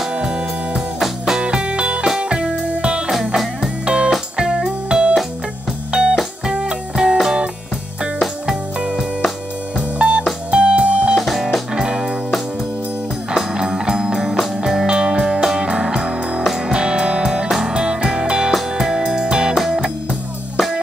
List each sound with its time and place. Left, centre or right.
0.1 s music: centre
8.7 s music: centre
11.1 s music: centre
13.3 s music: centre
19.5 s music: centre